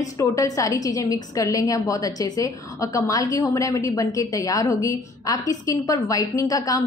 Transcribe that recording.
Total सारी चीज़ें mix कर लेंगे हम बहुत अच्छे से और कमाल की होम रेमेडी बनके तैयार होगी। आपकी स्किन पर वाइटनिंग का काम।